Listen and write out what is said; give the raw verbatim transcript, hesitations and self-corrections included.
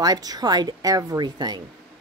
I've tried everything.